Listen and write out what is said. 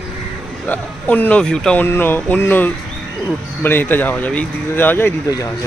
অন্য ভিউটা, অন্য অন্য রুট, মানে এটা যাওয়া যাবে, এই দিকে যাওয়া যায়, এই দিকে যাওয়া যাবে।